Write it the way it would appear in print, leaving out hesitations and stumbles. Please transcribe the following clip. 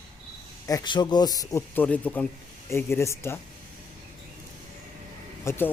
100 গজ উত্তরে দোকান এই গ্যারেজটা। হয়তো।